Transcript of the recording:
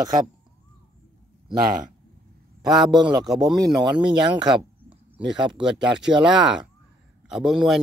ครับ น่ะ ผ่าเบิ่งแล้วก็บ่มีหนอนมีหยังครับ นี่ครับ เกิดจากเชื้อรา เอาเบิ่งหน่วย